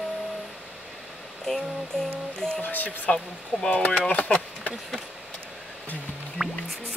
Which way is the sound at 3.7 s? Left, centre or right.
Left.